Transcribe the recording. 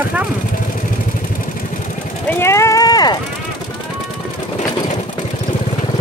ค่ำ แม่แย่